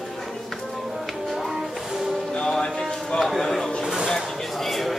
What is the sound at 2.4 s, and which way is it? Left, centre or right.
Music, centre.